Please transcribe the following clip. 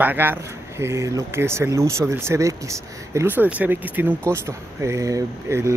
Pagar lo que es el uso del CBX. El uso del CBX tiene un costo.